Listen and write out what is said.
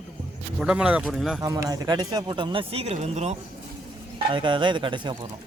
குடமிளகா போடுறீங்களா? ஆமாண்ணா, இது கடைசியாக போட்டோம்னா சீக்கிரம் வெந்துடும். அதுக்காக தான் இது கடைசியாக போடுறோம்.